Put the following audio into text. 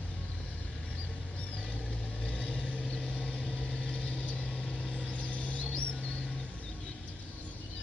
(no speech)